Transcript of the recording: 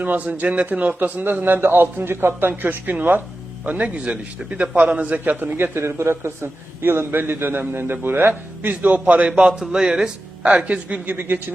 Müslümansın, cennetin ortasındasın, hem de 6. kattan köşkün var. Ne güzel işte. Bir de paranın zekatını getirir bırakırsın yılın belli dönemlerinde buraya. Biz de o parayı batılla yeriz. Herkes gül gibi geçinir.